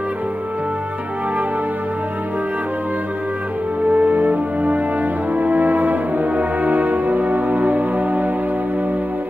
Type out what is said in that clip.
(no speech)